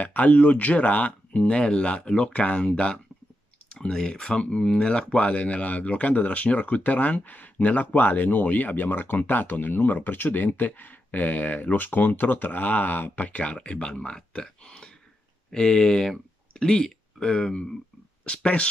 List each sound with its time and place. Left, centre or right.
0.0 s speech: left